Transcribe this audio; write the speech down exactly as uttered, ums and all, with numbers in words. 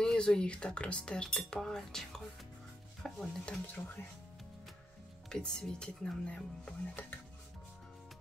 Знизу їх так розтерти пальчиком. Хай вони там трохи підсвітять нам небо, бо вони таке.